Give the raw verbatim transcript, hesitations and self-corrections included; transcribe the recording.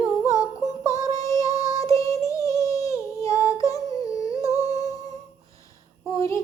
വാക്കും പറയാതെ നീ അകന്നു. ഒരു.